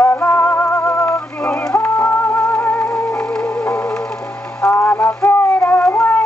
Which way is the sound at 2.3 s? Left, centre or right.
Centre.